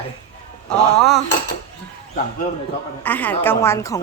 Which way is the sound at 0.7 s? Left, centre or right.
Centre.